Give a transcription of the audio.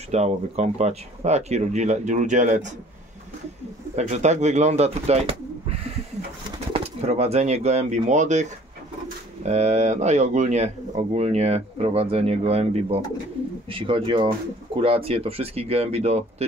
Przydało wykąpać. Taki rudzielec. Także tak wygląda tutaj prowadzenie gołębi młodych. No i ogólnie prowadzenie gołębi, bo jeśli chodzi o kurację, to wszystkich gołębi dotyczy.